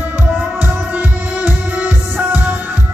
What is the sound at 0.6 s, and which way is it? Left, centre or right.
Music, centre.